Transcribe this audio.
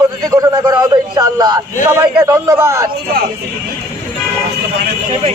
কর্মসূচি ঘোষণা করা হবে ইনশাআল্লাহ। সবাইকে ধন্যবাদ।